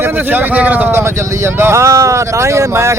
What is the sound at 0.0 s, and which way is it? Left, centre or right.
Speech, right.